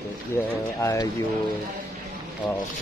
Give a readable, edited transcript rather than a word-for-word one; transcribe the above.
Yeah, are you